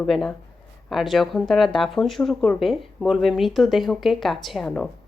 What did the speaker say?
না। আর যখন তারা দাফন শুরু করবে, বলবে মৃতদেহকে কাছে আনো।